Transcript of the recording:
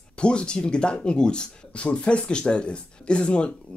Positiven Gedankenguts schon festgestellt ist, ist es nur